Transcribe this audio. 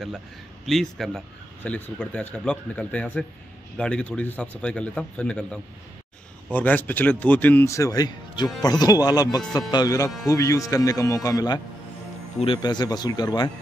करना, प्लीज़ करना। चलिए शुरू करते हैं आज का ब्लॉग। निकलते हैं यहाँ से, गाड़ी की थोड़ी सी साफ़ सफाई कर लेता हूँ, फिर निकलता हूँ। और गाइस पिछले 2 दिन से भाई जो पर्दों वाला मकसद था मेरा, खूब यूज़ करने का मौका मिला है, पूरे पैसे वसूल करवाए।